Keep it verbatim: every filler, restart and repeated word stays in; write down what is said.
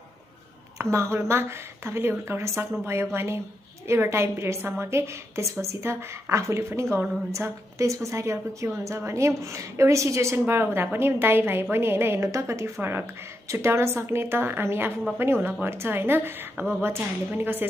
माहौलमा तपाईँले हुर्काउन सक्नुभयो भने एउटा टाइम पिरियडसम्म के, त्यसपछि त आफूले पनि गर्नुहुन्छ। त्यस पछाडि अर्को के हुन्छ भने एउटै सिचुएसनबाट हुँदा पनि दाइ भाइ पनि होइन, हेर्नु त कति फरक, छुट्याउन सक्ने त हामी आफूमा पनि हुनपर्छ होइन। अब बच्चाहरूले पनि कसरी।